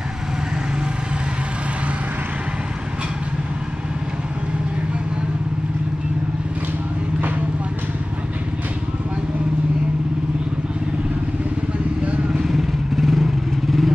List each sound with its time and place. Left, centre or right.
7.2 s vehicle: right
12.1 s vehicle: right
12.4 s vehicle: centre